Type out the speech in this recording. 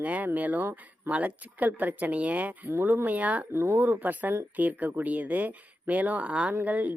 மேலும் மலச்சிக்கல் பிரச்சனையை முழுமையாக 100% தீர்க்கக்கூடியது. மேலும் ஆண்கள்.